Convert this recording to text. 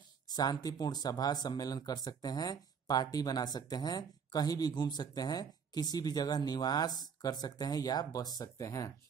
शांतिपूर्ण सभा सम्मेलन कर सकते हैं, पार्टी बना सकते हैं, कहीं भी घूम सकते हैं, किसी भी जगह निवास कर सकते हैं या बस सकते हैं।